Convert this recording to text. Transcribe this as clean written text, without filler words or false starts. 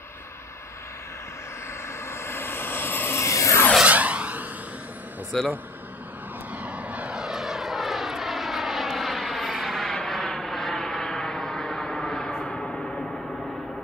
מרסלו?